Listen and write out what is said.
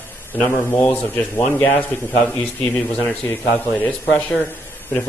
The number of moles of just one gas, we can use PV equals nRT to calculate its pressure. But if